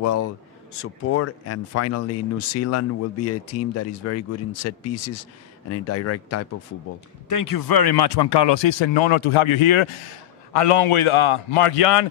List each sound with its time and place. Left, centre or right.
0.0 s speech: left
7.2 s a man's voice: left